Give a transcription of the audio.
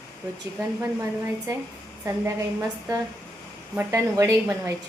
तो चिकन पण बनवायचं आहे. संध्याकाळी मस्त मटन वडे बनवायचे.